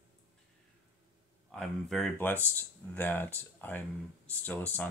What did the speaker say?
I'm very blessed that I'm still a son.